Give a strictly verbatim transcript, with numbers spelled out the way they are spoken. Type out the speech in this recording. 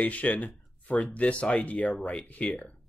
For this idea right here.